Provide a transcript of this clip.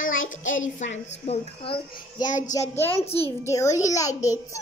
Like elephants because they are gigantic. They only like the.